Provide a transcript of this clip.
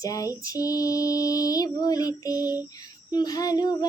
চাইছি বলিতে ভালো।